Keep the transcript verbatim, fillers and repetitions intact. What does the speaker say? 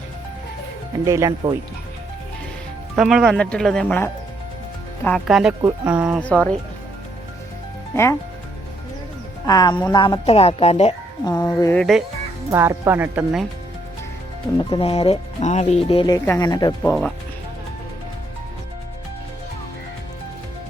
വണ്ടിയിലാണ് പോയി. അപ്പം നമ്മൾ വന്നിട്ടുള്ളത് നമ്മളെ കാക്കാന്റെ, സോറി, ഏ ആ മൂന്നാമത്തെ കാക്കാന്റെ വീട് വാർപ്പാണ് ഇട്ടെന്ന്. നമുക്ക് നേരെ ആ വീഡിയോയിലേക്ക് അങ്ങനെ പോവാം.